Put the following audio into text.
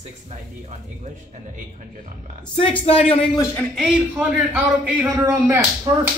690 on English and 800 on math. 690 on English and 800 out of 800 on math. Perfect.